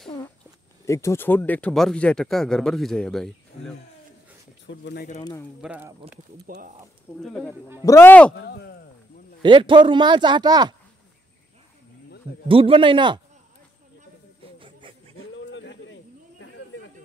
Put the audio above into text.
एक ठो छोट एक ठो बर हुई जाए टक्का गड़बड़ हुई जाए भाई। छोट बनाई कराओ ना बराबर बाप। ब्रो एक ठो रुमाल चाहता दूध बनाई ना।